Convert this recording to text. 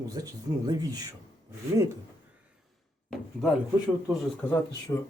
Ну, навіщо? Розумієте? Далі хочу теж сказати, що.